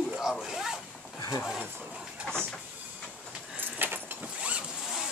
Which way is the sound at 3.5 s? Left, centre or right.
Right.